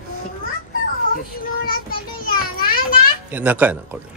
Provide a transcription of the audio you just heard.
いや、中やな、これ。